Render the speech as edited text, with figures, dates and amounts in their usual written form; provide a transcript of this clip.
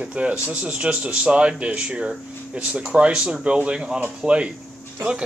Look at this. This is just a side dish here. It's the Chrysler Building on a plate. Look